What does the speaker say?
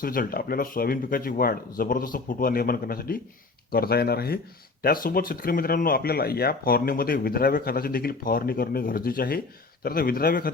Result आपल्याला soybean पिकाची वाढ, जबरदस्त फुटवा निर्माण करण्यासाठी करता येणार आहे. त्याचसोबत शेतकरी मित्रांनो, आपल्याला या फवारणीमध्ये विद्राव्य खताची देखील फवारणी करणे गरजेचे आहे. तर आता विद्राव्य खत.